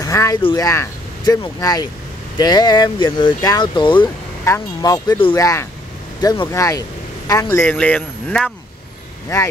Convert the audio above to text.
Hai đùi gà trên một ngày. Trẻ em và người cao tuổi ăn một cái đùi gà trên một ngày, ăn liền liền 5 ngày.